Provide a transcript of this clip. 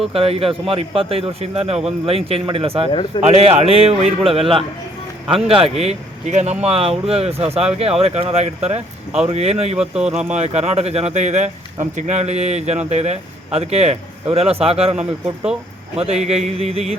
ಈಗ ಸುಮಾರು 25 ವರ್ಷದಿಂದ ನಾವು ಒಂದು ಲೈನ್ ಚೇಂಜ್ ಮಾಡಿಲ್ಲ ಸರ್. ಹಳೆ ಹಳೆ ವೈರ್ಗಳು ಅವೆಲ್ಲ. ಹಂಗಾಗಿ ಈಗ ನಮ್ಮ ಹುಡುಗ ಸಾವಿಗೆ ಅವರೇ ಕಾರಣರಾಗಿರ್ತಾರೆ. ಅವ್ರಿಗೆ ಏನು ಇವತ್ತು ನಮ್ಮ ಕರ್ನಾಟಕ ಜನತೆ ಇದೆ, ನಮ್ಮ ಚಿಕ್ಕನಹಳ್ಳಿ ಜನತೆ ಇದೆ, ಅದಕ್ಕೆ ಇವರೆಲ್ಲ ಸಹಕಾರ ನಮಗೆ ಕೊಟ್ಟು ಮತ್ತು ಈಗ ಇದು ಇದು ಈ.